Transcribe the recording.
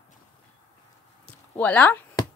Voilà.